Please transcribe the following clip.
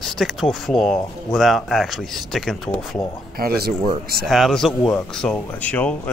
Stick to a floor without actually sticking to a floor. How does it work, Sal? How does it work? So show.